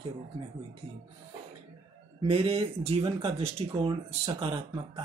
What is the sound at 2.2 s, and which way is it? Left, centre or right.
Speech, centre.